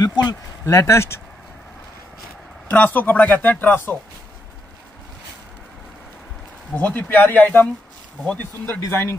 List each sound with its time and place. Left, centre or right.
0.0 s speech: left
0.7 s speech: left
2.7 s speech: left
6.7 s speech: left